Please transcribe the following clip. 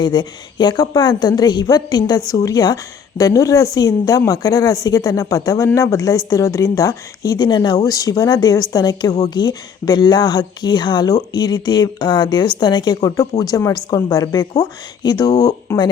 ಇದೆ. ಯಾಕಪ್ಪ ಅಂತಂದರೆ ಇವತ್ತಿಂದ ಸೂರ್ಯ ಧನುರ್ರಾಶಿಯಿಂದ ಮಕರ ರಾಶಿಗೆ ತನ್ನ ಪಥವನ್ನು ಬದಲಾಯಿಸ್ತಿರೋದ್ರಿಂದ ಈ ದಿನ ನಾವು ಶಿವನ ದೇವಸ್ಥಾನಕ್ಕೆ ಹೋಗಿ ಬೆಲ್ಲ, ಅಕ್ಕಿ, ಹಾಲು ಈ ರೀತಿ ದೇವಸ್ಥಾನಕ್ಕೆ ಕೊಟ್ಟು ಪೂಜೆ ಮಾಡಿಸ್ಕೊಂಡು ಬರಬೇಕು. ಇದು ಮನೆ.